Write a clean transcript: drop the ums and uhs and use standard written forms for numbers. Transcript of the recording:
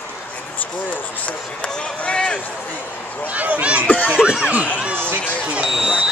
And them squirrels were sitting in the pine trees and eat. Second down, 6 to.